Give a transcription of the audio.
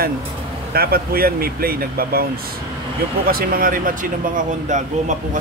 Dapat po yan may play, nagbabounce. Yung po kasi mga rematch ng mga Honda, goma po.